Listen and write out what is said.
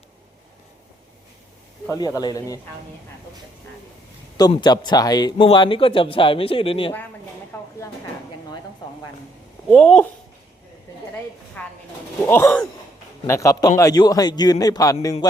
เขาเรียกอะไรแล้วนี่ เช้านี้ค่ะต้มจับฉ่าย ต้มจับฉ่ายเมื่อวานนี้ก็จับฉ่ายไม่ใช่เหรือเนี่ย ว่ามันยังไม่เข้าเครื่องค่ะ อย่างน้อยต้อง2 วัน โอ้ ถึงจะได้ทานเมนูนี้ โอ้นะครับ ต้องอายุให้ยืนให้ผ่าน1 วัน